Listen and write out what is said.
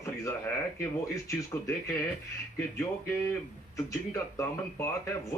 फरीजा है कि वो इस चीज को देखें कि जो कि जिनका दामन पाक है वो।